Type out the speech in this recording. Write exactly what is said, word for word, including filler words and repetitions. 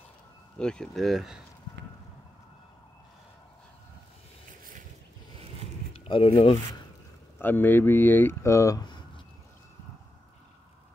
Look at this. I don't know. I maybe ate uh.